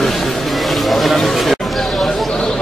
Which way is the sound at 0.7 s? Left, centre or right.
Centre.